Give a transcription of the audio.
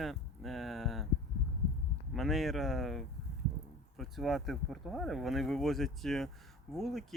Манейра працювати в Португалії, вони вивозять вулики.